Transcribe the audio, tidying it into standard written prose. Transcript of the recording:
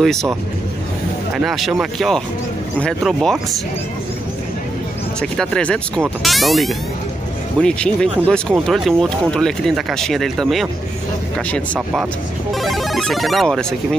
Dois só. Aí nós achamos aqui, ó, um Retrobox. Esse aqui tá 300 conto, dá um liga. Bonitinho, vem com dois controles. Tem um outro controle aqui dentro da caixinha dele também, ó. Caixinha de sapato. Esse aqui é da hora, esse aqui vem